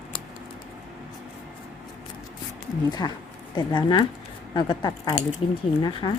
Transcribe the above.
นี่ค่ะ เสร็จแล้วนะ เราก็ตัดปลายริบบิ้นทิ้งนะคะ